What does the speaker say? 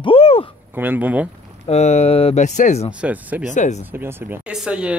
Combien de bonbons? Bah 16. 16, c'est bien. 16. C'est bien, c'est bien. Et ça y est,